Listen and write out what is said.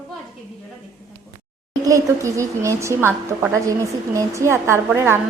আজকে ভিডিওটা দেখতে থাকো। দেখলেই তো কী কী কিনেছি, মাত্র কটা জিনিসই কিনেছি। আর তারপরে রান্না।